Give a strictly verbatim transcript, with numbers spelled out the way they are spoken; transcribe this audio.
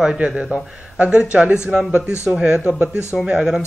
Idea देता हूँ। अगर चालीस ग्राम बत्तीस सौ है तो बत्तीस सौ में अगर हम।